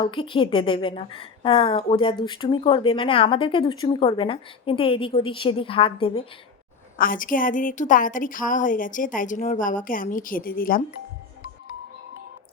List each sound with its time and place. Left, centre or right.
0.0 s a woman's voice: left
7.0 s a woman's voice: left